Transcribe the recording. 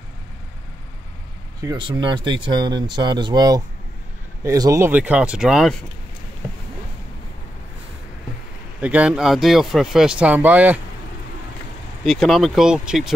So you've got some nice detailing inside as well. It is a lovely car to drive. Again, ideal for a first-time buyer. Economical, cheap to